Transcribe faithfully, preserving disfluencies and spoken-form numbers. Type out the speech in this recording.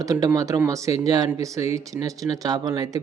మాత్రం మస్తు ఎంజాయ్ అనిపిస్తుంది. చిన్న చిన్న చేపలను అయితే.